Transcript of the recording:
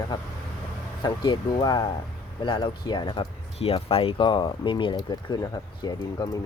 นะครับ สังเกตดูว่าเวลาเราเขี่ยนะครับ เขี่ยไฟก็ไม่มีอะไรเกิดขึ้นนะครับ เขี่ยดินก็ไม่มี